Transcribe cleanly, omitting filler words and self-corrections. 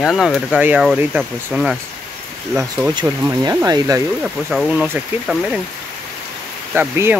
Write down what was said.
Mañana, ¿verdad? Ya ahorita pues son las 8 de la mañana y la lluvia pues aún no se quita, miren. Está bien.